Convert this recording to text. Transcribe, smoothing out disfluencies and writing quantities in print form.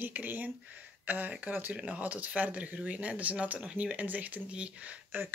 Gekregen. Ik kan natuurlijk nog altijd verder groeien, hè. Er zijn altijd nog nieuwe inzichten die